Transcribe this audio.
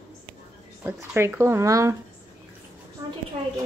Looks pretty cool, Mom. I want to try again.